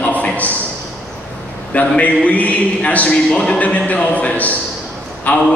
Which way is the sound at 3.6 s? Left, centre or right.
Left.